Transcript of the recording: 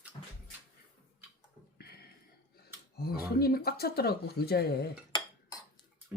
손님이 꽉 찼더라고, 의자에.